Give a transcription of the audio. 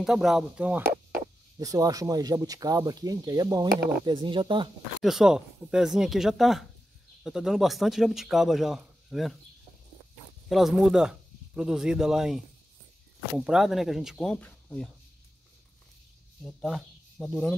Tá brabo. Tem uma... Vê se eu acho uma jabuticaba aqui, hein? Que aí é bom, hein? Olha lá, o pezinho já tá... Pessoal, o pezinho aqui já tá dando bastante jabuticaba já, ó. Tá vendo? Aquelas mudas produzidas lá em... Comprada, né? Que a gente compra. Aí, ó. Já tá madurando.